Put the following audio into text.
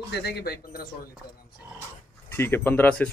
दूध दे देगी भाई 15-16 लीटर आराम से। ठीक है, 15 से।